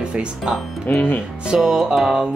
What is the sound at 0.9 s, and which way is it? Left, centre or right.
Speech, left.